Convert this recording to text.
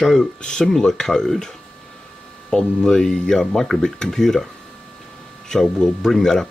Show similar code on the microbit computer. So we'll bring that up.